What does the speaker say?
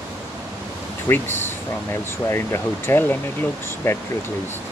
twigs from elsewhere in the hotel, and it looks better at least.